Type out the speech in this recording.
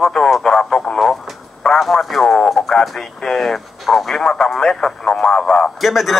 Το Ραπτόπουλο, πράγματι ο Κάντε είχε προβλήματα μέσα στην ομάδα. Και με την